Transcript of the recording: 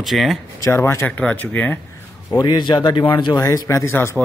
पहुंचे हैं, 4-5 ट्रैक्टर आ चुके हैं। और ये ज़्यादा डिमांड जो है इस 35 हार्स।